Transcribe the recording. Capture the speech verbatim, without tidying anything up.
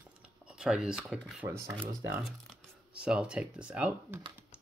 I'll try to do this quick before the sun goes down. So I'll take this out.